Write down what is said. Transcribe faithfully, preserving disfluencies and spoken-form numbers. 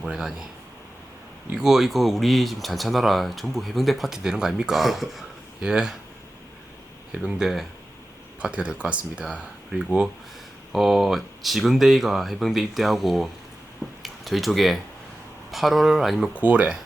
보내다니. 이거 이거 우리 지금 잔차나라 전부 해병대 파티 되는 거 아닙니까? 예, 해병대 파티가 될 것 같습니다. 그리고 어 지금데이가 해병대 입대하고 저희 쪽에 팔월 아니면 구월에.